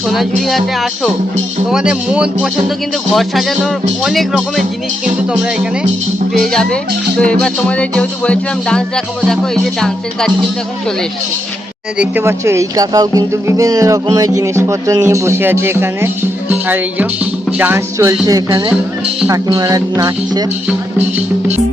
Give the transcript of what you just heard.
সোনাঝুরি হাটে আসো, তোমাদের মন পছন্দ কিন্তু ঘর সাজানোর অনেক রকমের জিনিস কিন্তু তোমরা এখানে পেয়ে যাবে। তো এবার তোমাদের যেহেতু বলেছিলাম ডান্স দেখাবো, দেখো এই যে ডান্সের কাছে কিন্তু এখন চলে এসেছে। দেখতে পাচ্ছ এই কাকাও কিন্তু বিভিন্ন রকমের জিনিসপত্র নিয়ে বসে আছে এখানে। আর এই যে ডান্স চলছে এখানে, কাকিমারা নাচছে।